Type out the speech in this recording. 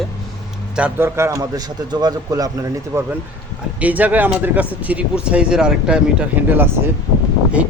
যার দরকার আমাদের সাথে যোগাযোগ করলে আপনারা নিতে পারবেন। আর এই জায়গায় আমাদের কাছে 3-4 সাইজের আরেকটা মিটার হ্যান্ডেল আছে। এই।